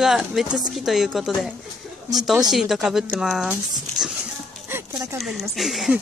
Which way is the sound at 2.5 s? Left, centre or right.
Centre.